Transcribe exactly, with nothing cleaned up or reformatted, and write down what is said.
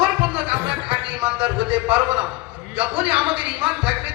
পর্যন্ত আমরা খাঁটি ইমানদার হতে পারবো না। যখনই আমাদের ইমান থাকবে।